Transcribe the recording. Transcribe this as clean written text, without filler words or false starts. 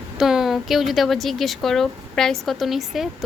তো কেউ যদি আবার জিজ্ঞেস করো প্রাইস কত নিচ্ছে, তো।